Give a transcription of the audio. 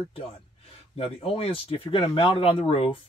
Done. Now, the only, if you're going to mount it on the roof,